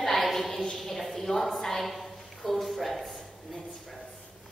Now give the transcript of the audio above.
Baby, and she had a fiance called Fritz, and that's Fritz.